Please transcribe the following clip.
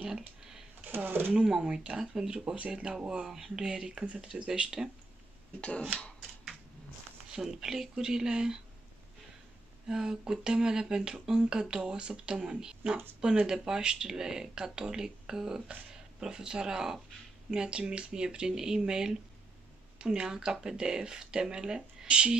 El. Nu m-am uitat pentru că o să-i dau lui Eric când se trezește. Sunt plicurile cu temele pentru încă 2 săptămâni. Na, până de Paștele Catolic, profesoara mi-a trimis mie prin e-mail, punea ca PDF temele și